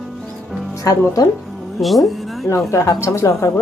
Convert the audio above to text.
স্বাদ মতন নুন, লঙ্কা, হাফ চামচ লঙ্কার গুঁড়ো।